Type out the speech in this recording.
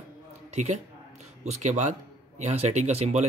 ठीक है। उसके बाद यहाँ सेटिंग का सिंबल है।